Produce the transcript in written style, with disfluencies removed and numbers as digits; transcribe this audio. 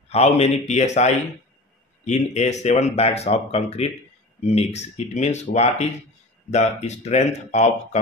How many PSI in a 7 bags of concrete mix? It means what is the strength of